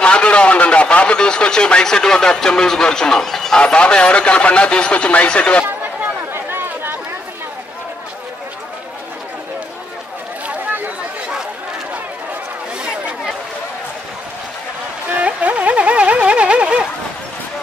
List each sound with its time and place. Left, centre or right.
0.0 s a man's voice: left
3.6 s speech: left
6.3 s a sound: right
15.0 s music: right